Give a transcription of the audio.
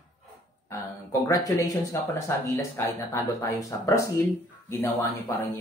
Congratulations nga pala sa Gilas kahit natalo tayo sa Brazil, ginawa niyo pa rin.